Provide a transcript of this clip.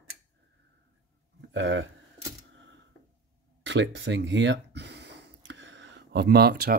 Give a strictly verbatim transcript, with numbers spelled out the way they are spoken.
uh, clip thing here. I've marked up.